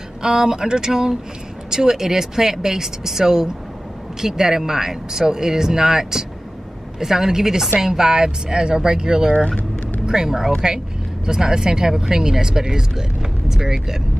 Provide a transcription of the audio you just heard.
undertone to it. It is plant-based, so keep that in mind. So it's not going to give you the same vibes as a regular creamer, okay? So it's not the same type of creaminess, but it is good. It's very good.